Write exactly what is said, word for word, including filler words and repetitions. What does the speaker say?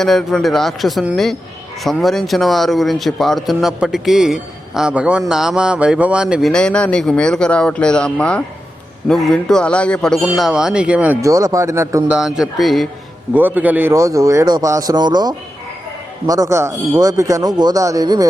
అనేటువంటి రాక్షసుని సంవరించిన వారి గురించి పాడుతున్నప్పటికీ ఆ భగవన్ నామ వైభవాన్ని వినైనా నీకు మేలుక రావట్లేదా అమ్మా? నువ్వు వింటూ అలాగే పడుకున్నావా? నీకేమైనా జోల పాడినట్టుందా అని చెప్పి గోపికలు ఈరోజు ఏడో పాసురంలో మరొక గోపికను గోదాదేవి.